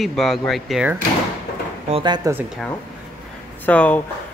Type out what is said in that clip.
Bug right there. Well, that doesn't count. So.